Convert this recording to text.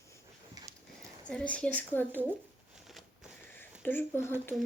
Зараз я складу дуже багато.